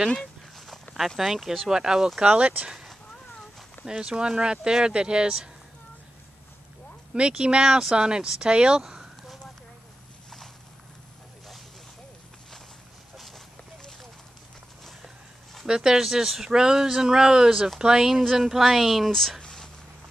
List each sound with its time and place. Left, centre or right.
0.9 s speech: centre
1.7 s speech: centre
2.2 s speech: right
4.0 s speech: right
7.2 s speech: right
15.6 s speech: centre
19.4 s a sound: centre